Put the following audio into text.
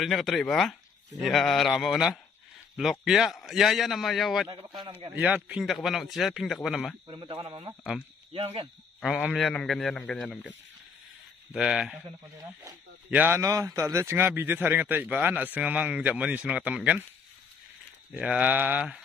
Tarina gita re·baa. Ia ramaona. Block ia, ia nama, ia white. Ia pink dakgipa nama, ia pink dakgipa nama. Ia namgen, ia namgen, ia namgen. De. Iano da·alde chinga video tarienga gita re·baa, na·simang ja·mani nisona gita man·gen. Ia.